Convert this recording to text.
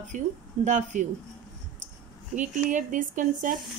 Few, the few. We clear this concept.